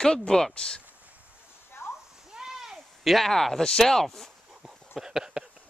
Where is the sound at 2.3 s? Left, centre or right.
Centre.